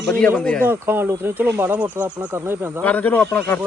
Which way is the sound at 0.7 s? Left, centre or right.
Centre.